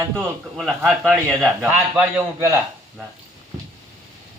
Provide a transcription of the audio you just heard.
તું ઓલા હાથ પાડી જા. હાથ પાડજો હું પેલા. ના.